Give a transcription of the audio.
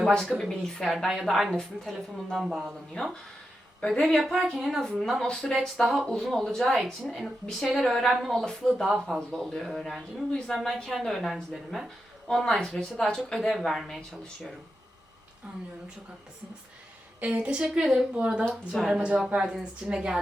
Başka bir bilgisayardan ya da annesinin telefonundan bağlanıyor. Ödev yaparken en azından o süreç daha uzun olacağı için bir şeyler öğrenme olasılığı daha fazla oluyor öğrencinin. Bu yüzden ben kendi öğrencilerime online süreçte daha çok ödev vermeye çalışıyorum. Anlıyorum, çok haklısınız. Teşekkür ederim bu arada sorularıma Rica ederim. cevap verdiğiniz için ve geldiğiniz.